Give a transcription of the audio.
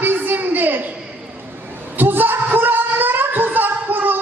Bizimdir. Tuzak kuranlara tuzak kuruldu.